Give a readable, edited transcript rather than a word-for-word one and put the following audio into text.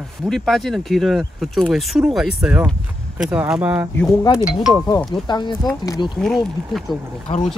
물이 빠지는 길은 저쪽에 수로가 있어요. 그래서 아마 유공간이 묻어서 요 땅에서 지금 요 도로 밑에 쪽으로 가로지.